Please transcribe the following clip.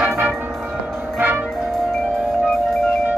(no speech)